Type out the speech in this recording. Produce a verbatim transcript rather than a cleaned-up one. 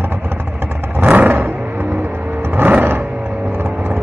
(no speech)